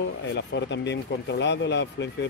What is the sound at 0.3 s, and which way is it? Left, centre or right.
Speech, left.